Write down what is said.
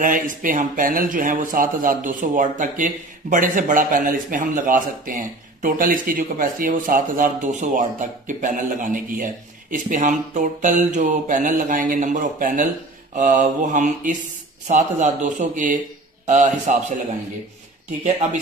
है। इस पे हम पैनल जो है वो 7200 वाट तक के बड़े से बड़ा पैनल इसमें हम लगा सकते हैं। टोटल इसकी जो कैपेसिटी है वो 7200 वाट तक के पैनल लगाने की है। इस पे हम टोटल जो पैनल लगाएंगे, number of panel, वो हम इस 7200 के हिसाब से लगाएंगे, ठीक है। अब।